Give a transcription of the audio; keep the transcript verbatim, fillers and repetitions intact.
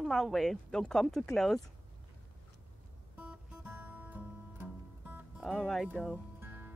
My way. Don't come too close. All right, though.